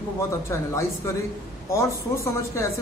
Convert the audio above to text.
को बहुत अच्छा एनालाइज करें और सोच समझ के ऐसे।